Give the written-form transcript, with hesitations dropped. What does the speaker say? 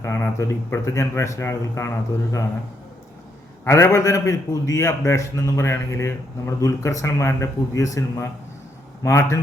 കാണാത്തവർ, ഇപ്പോഴത്തെ ജനറേഷനിലെ ആളുകൾ കാണാത്തവർ കാണാൻ. അതേപോലെ തന്നെ പുതിയ അപ്ഡേഷൻ എന്ന് പറയുകയാണെങ്കിൽ നമ്മുടെ ദുൽഖർ സൽമാന്റെ പുതിയ സിനിമ മാർട്ടിൻ.